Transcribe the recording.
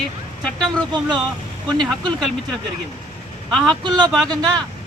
చట్టం రూపంలో కొన్ని హక్కులు కల్పించడం జరిగింది. ఆ హక్కుల్లో భాగంగా